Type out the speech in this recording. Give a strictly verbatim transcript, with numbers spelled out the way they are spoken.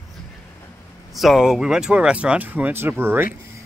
So we went to a restaurant, we went to the brewery.